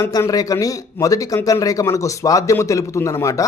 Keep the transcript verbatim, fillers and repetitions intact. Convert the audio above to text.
కంకణ రేఖని మొదటి కంకణ రేఖ మనకు స్వాద్యము తెలుపుతుందన్నమాట.